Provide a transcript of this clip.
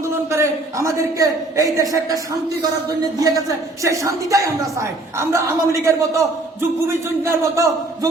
আন্দোলন করে আমাদেরকে এই দেশে একটা শান্তি করার জন্য দিয়ে গেছে, সেই শান্তিটাই আমরা চাই। আমরা আওয়ামী লীগের মতো, ভূমি জন্যের মতো।